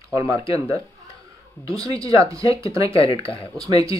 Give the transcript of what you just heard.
Hallmark के अंदर। दूसरी चीज़ आती है कितने कैरेट का है। उसमें एक चीज़।